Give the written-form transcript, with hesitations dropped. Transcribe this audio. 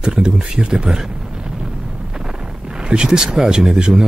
Atârnă de un fir de păr. Recitesc pagine de jurnal.